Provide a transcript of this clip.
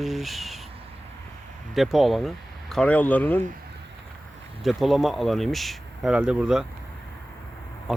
Depo alanı. Karayollarının depolama alanıymış. Herhalde burada.